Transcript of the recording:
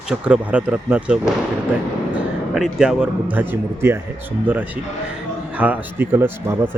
चक्र भारतरत्नाचं वर फिरत आहे आणि त्यावर बुद्धाची मूर्ती आहे सुंदर अशी. हा अस्थिकलश बाबासाहेब.